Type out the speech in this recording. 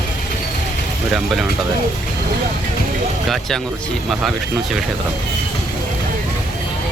ഒരു അമ്പലമുണ്ടത്, കാച്ചാങ്കുറിശി മഹാവിഷ്ണു ശിവക്ഷേത്രം.